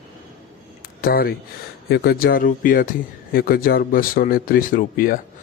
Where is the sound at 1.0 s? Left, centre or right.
Left.